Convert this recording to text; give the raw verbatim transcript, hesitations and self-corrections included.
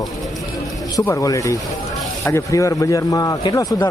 Super quality આજે ફ્રીવાર બજારમાં કેટલો સુધારો?